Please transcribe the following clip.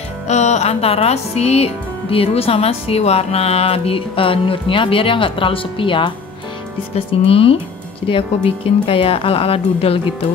Antara si biru sama si warna nude-nya biar yang nggak terlalu sepi ya. Di sebelah sini. Jadi aku bikin kayak ala-ala doodle gitu.